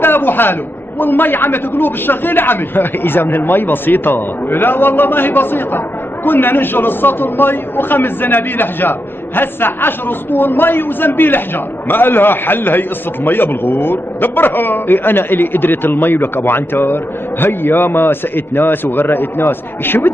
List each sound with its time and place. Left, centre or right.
0.0 s a man's voice: left